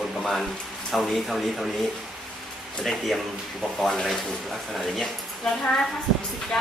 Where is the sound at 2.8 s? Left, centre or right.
Centre.